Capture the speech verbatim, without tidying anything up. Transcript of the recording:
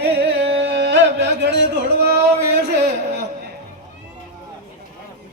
બે ઘડી દોડવા આવે છે.